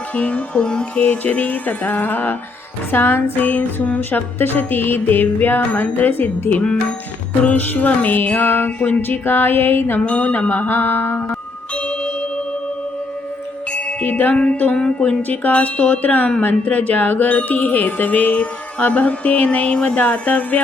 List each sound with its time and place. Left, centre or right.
0.1 s music: left
1.0 s music: left
2.9 s music: left
9.0 s music: left
10.0 s music: left
10.7 s music: left
11.7 s a sound: left
13.7 s music: left
14.1 s music: left
14.8 s music: left
15.3 s music: left
20.0 s music: left